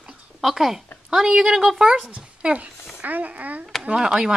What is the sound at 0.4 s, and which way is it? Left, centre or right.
A woman's voice, centre.